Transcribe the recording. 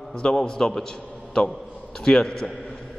zdołał zdobyć tą twierdzę.